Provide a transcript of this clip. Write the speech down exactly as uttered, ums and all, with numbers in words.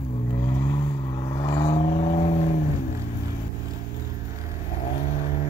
(no speech)